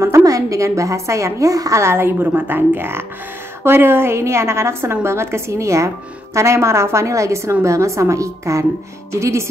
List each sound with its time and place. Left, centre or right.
0.0 s a woman's voice: right